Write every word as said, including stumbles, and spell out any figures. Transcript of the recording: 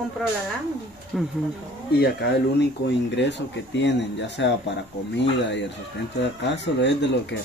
Compro la lámina. Uh-huh. Y acá el único ingreso que tienen, ya sea para comida y el sustento de acá, solo es de lo que